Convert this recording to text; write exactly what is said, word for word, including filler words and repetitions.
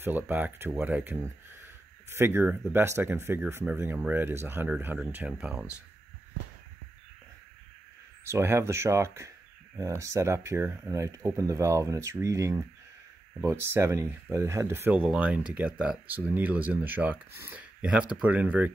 Fill it back to what I can figure. The best I can figure from everything I'm read is a hundred, hundred and ten pounds. So I have the shock, uh, set up here, and I opened the valve and it's reading about seventy, but it had to fill the line to get that. So the needle is in the shock. You have to put it in very